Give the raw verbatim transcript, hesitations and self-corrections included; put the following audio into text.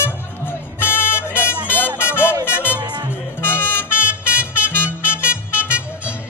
Mariachi Alma Joven, claro que sí.